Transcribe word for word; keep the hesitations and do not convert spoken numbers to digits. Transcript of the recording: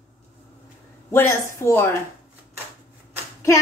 What else for